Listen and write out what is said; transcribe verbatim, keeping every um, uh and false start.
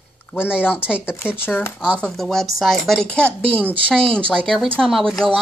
when they don't take the picture off of the website. But it kept being changed. Like every time I would go